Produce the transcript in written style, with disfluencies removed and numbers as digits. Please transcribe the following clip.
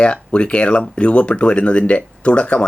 ഒരു കേരളം രൂപപ്പെട്ടു വരുന്നതിന്റെ തുടക്കമായി.